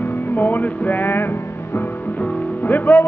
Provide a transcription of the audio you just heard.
On the sand. They both.